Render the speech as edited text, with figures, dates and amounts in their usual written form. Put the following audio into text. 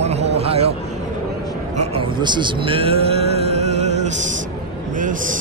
Ohio. Uh-oh, this is Miss.